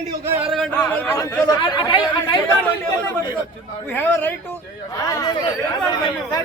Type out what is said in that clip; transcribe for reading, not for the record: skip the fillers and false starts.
ఒక అరగంట, 40 నిమిషాలు. We have right to.